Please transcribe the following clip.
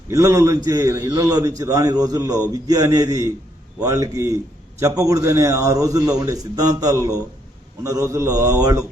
ఇళ్లలో నుంచి రాని రోజుల్లో విద్య అనేది వాళ్ళకి చెప్పకూడదనే ఆ రోజుల్లో ఉండే సిద్ధాంతాల్లో ఉన్న రోజుల్లో వాళ్ళు.